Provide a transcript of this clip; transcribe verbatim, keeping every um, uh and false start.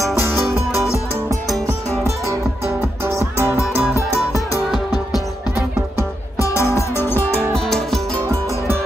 (no speech)